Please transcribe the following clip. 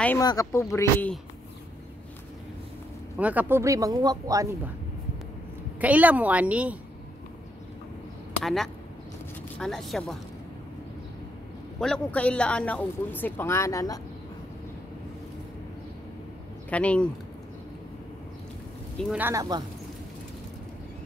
Ay mga kapobre. Mga kapobre, manguha ko ani ba? Kaila mo ani? Ana. Ana siya ba? Wala ko kaila ana og unsay pangalan ana. Kaning ingon ana ba?